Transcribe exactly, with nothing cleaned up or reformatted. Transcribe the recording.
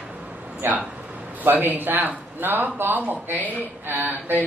Dạ. Bởi vì sao? Nó có một cái à, đây.